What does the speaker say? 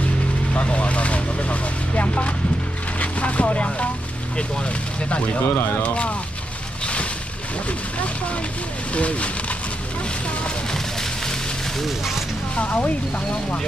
3块啊，3块，准备3块。 2包，3块2包。伟哥来了。好，阿伟，你帮我换。